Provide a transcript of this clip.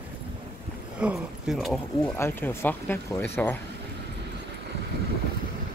Sind auch uralte Fachwerkhäuser.